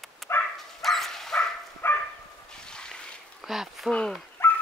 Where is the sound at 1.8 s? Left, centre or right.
Left.